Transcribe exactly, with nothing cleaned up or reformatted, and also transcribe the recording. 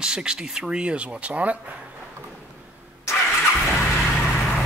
sixty-three is what's on it.